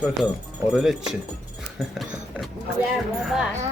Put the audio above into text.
Bakalım. Oraletçi. Güzel baba.